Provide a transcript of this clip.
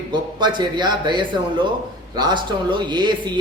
గొప్ప చర్య. దేశంలో రాష్ట్రంలో ఏ